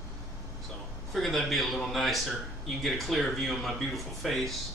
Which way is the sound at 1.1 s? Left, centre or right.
Centre.